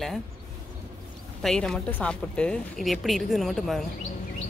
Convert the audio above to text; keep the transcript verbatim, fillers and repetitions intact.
தயிரை மட்டும் சாப்பிட்டு இது எப்படி இருக்குதுன்னு மட்டும் பாருங்கள்.